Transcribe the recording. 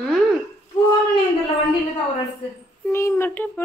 போகணும் இந்த வண்டியில தான் ஒரு இடத்து. நீ மட்டும்.